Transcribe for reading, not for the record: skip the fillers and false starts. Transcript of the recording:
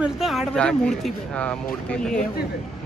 मिलते हैं 8 बजे मूर्ति पे। हाँ मूर्ति पे।